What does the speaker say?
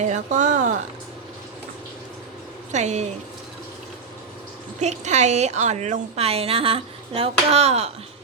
แล้วก็ ใส่ พริกไทยอ่อนลงไปนะคะ แล้วก็